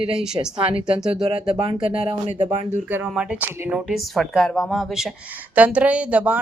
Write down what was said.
રહી છે. સ્થાનિક તંત્ર દ્વારા દબાણ કરનારાઓને દબાણ દૂર કરવા માટે છેલ્લી નોટિસ ફટકારવામાં આવે છે. તંત્રએ દબાણ.